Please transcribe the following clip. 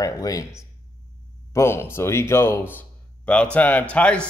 Grant Williams. Boom. So he goes. About time. Tyson.